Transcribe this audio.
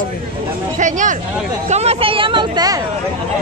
Señor, ¿cómo se llama usted?